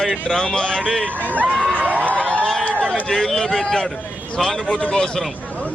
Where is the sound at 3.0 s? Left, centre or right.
Centre.